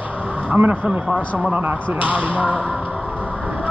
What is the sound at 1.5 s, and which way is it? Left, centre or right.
Speech, right.